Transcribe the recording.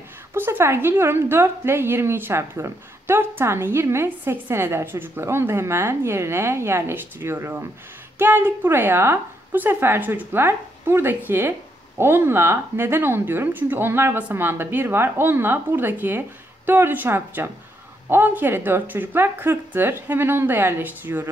Bu sefer geliyorum 4 ile 20'yi çarpıyorum. 4 tane 20 80 eder çocuklar. Onu da hemen yerine yerleştiriyorum. Geldik buraya. Bu sefer çocuklar buradaki 10 ile, neden 10 diyorum? Çünkü onlar basamağında 1 var. 10 ile buradaki 4'ü çarpacağım. 10 kere 4 çocuklar 40'tır. Hemen onu da yerleştiriyorum.